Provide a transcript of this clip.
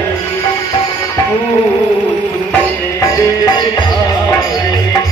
(no speech)